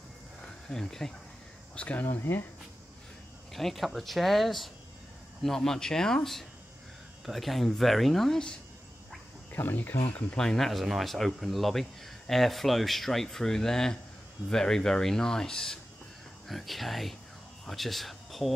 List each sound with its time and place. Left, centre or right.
0.4 s a sound: centre
1.8 s speech: left
2.0 s speech: left
3.5 s speech: centre
9.5 s speech: left
10.3 s speech: centre